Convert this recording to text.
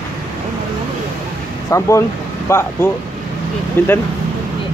Sampun, Pak, Bu. Pinten?